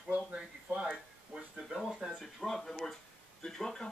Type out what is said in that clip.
1295 was developed as a drug. In other words, the drug company.